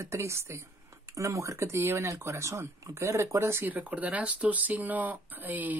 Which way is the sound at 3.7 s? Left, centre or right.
Centre.